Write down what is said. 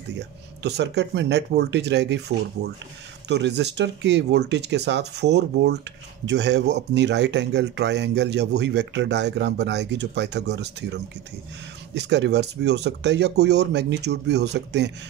दिया, तो सर्किट में नेट वोल्टेज रह गई 4 वोल्ट। तो रेजिस्टर के वोल्टेज के साथ 4 वोल्ट जो है वो अपनी right angle triangle या वही वेक्टर डायग्राम बनाएगी जो पाइथागोरस थ्योरम की थी। इसका रिवर्स भी हो सकता है या कोई और मैग्नीट्यूड भी हो सकते हैं।